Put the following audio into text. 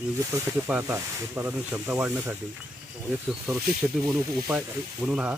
योग्य परिस्थिती पाहता उत्पादन क्षमता वाढण्यासाठी एक सर्वोत्कृष्ट शेती म्हणून उपाय म्हणून हा.